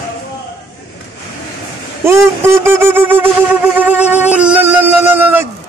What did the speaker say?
لا لا لا لا لا.